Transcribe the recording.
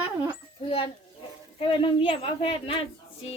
เพื่อน ก็เป็นน้องเยี่ยมเอาแพทย์นะสี